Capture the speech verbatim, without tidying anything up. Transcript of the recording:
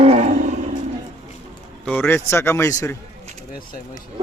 तो रेसचा का म्हैसूरी? रेस आहे म्हशी.